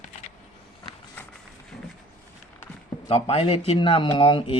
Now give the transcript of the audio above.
ต่อไปเลขที่น่ามองอ